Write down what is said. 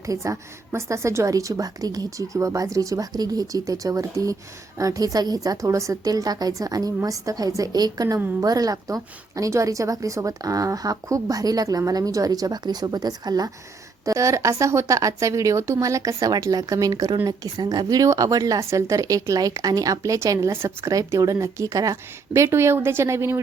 ठेचा मस्त असं ज्वारीची भाकरी घ्यायची किंवा बाजरीची भाकरी घ्यायची, त्याच्यावरती ठेचा घ्यायचा, थोडंसं तेल टाकायचं आणि मस्त खायचं, एक नंबर लागतो. आणि ज्वारीच्या भाकरीसोबत हा खूप भारी लागला मला, मी ज्वारीच्या भाकरीसोबतच खाल्ला. तर असा होता आजचा व्हिडिओ. तुम्हाला कसा वाटला कमेंट करून नक्की सांगा. व्हिडिओ आवडला असेल तर एक लाईक आणि आपल्या चॅनलला सबस्क्राईब तेवढं नक्की करा. भेटूया उद्याच्या नवीन.